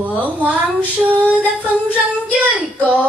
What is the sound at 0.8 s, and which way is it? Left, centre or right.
Female singing, right.